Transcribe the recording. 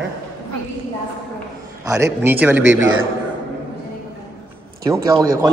अरे नीचे वाली बेबी है। क्यों, क्या हो गया? कौन?